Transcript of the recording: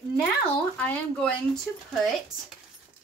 Now I am going to put